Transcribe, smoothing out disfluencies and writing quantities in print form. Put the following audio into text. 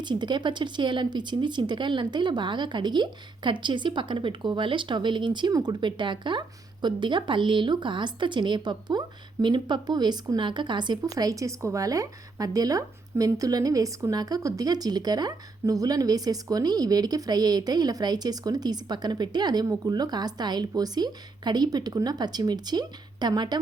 చింతకాయ పచ్చడి చేయాలనిపించింది. చింతకాయలంతా ఇలా బాగా కడిగి కట్ చేసి పక్కన పెట్టుకోవాలి. స్టవ్ వెలిగించి ముకుడు పెట్టాక కొద్దిగా పల్లీలు, కాస్త శనగపప్పు, మినపప్పు వేసుకున్నాక కాసేపు ఫ్రై చేసుకోవాలి. మధ్యలో మెంతులని వేసుకున్నాక కొద్దిగా జీలకర్ర, నువ్వులను వేసేసుకొని ఈ వేడికి ఫ్రై అయితే ఇలా ఫ్రై చేసుకొని తీసి పక్కన పెట్టి అదే ముకుల్లో కాస్త ఆయిల్ పోసి కడిగి పెట్టుకున్న పచ్చిమిర్చి, టమాటా.